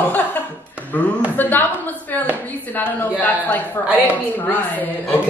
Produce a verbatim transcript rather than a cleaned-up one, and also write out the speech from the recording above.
But that one was fairly recent. I don't know yeah. if that's like for I didn't mean time. Recent. Okay.